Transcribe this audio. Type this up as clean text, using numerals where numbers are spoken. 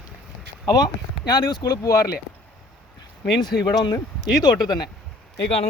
അപ്പോൾ ഞാൻ അധികം സ്കൂളിൽ പോകാറില്ല. മീൻസ് ഇവിടെ വന്ന് ഈ തോട്ടിൽ തന്നെ ഈ കാണുന്ന.